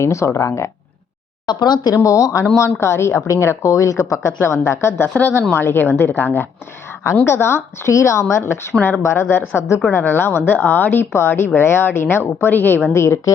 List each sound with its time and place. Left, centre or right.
0.0 s a woman's voice: left
1.5 s speech: left
2.0 s a woman's voice: left
5.0 s a woman's voice: centre; by 13.3 s left